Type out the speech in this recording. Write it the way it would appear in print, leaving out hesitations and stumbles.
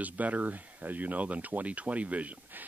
Is better, as you know, than 20/20 vision.